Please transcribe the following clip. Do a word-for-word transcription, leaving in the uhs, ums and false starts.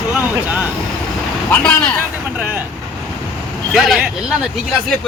சொல்லலாம் மச்சான். பண்றானே. மச்சான், எப்படி பண்ற? சரி. எல்லாம் அந்த டீ கிளாஸ்லயே.